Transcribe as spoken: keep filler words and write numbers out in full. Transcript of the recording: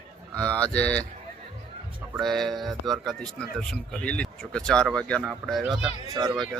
આજે આપણે દ્વારકાધીશના દર્શન કરી લીધું. જોકે ચાર વાગ્યાના આપણે આવ્યા હતા, ચાર વાગ્યા.